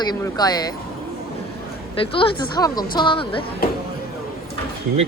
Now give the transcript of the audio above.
물가에 맥도날드 사람 넘쳐나는데? 빅맥.